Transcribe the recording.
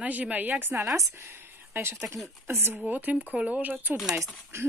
Na zimę jak znalazł, a jeszcze w takim złotym kolorze. Cudna jest.